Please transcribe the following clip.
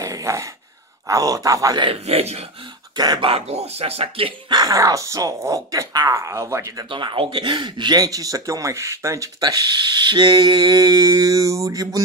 Vai voltar a fazer vídeo. Que bagunça essa aqui. Eu sou Hulk. Eu vou te detonar, Hulk. Gente, isso aqui é uma estante que tá cheio de